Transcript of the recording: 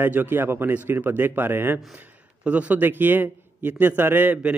जो कि आप अपने स्क्रीन पर देख पा रहे हैं। तो दोस्तों देखिए, इतने सारे।